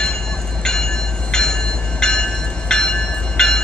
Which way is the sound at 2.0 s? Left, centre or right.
Centre.